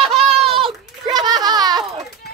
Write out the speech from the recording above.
Oh, God!